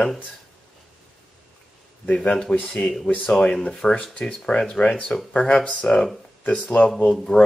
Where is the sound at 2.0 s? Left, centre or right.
Left.